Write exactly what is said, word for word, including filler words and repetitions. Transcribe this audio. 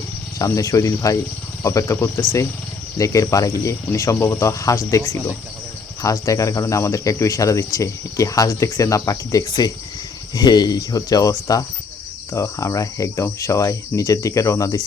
সামনে শহীদুল ভাই অপেক্ষা করতেছে লেকের পাড়ে গিয়ে। উনি সম্ভবত হাঁস দেখছিল, হাঁস দেখার কারণে আমাদেরকে একটু ইশারা দিচ্ছে, কি হাঁস দেখছে না পাখি দেখছে, এই হচ্ছে অবস্থা। তো আমরা একদম সবাই নিচের দিকে রওনা দিচ্ছি।